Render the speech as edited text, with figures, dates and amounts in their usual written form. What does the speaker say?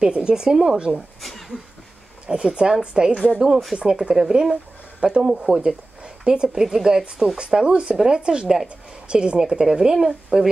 Петя: если можно. Официант стоит, задумавшись некоторое время, потом уходит. Петя придвигает стул к столу и собирается ждать. Через некоторое время появляется.